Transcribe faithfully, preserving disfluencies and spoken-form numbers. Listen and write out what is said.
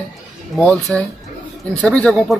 Malls हैं, इन सभी जगहों पर।